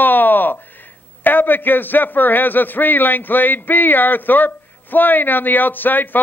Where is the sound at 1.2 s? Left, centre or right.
Left.